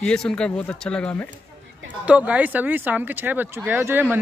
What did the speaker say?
ये सुनकर बहुत अच्छा लगा हमें। तो गाइस अभी शाम के 6 बज चुके हैं। जो ये